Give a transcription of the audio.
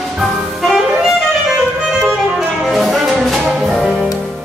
(no speech)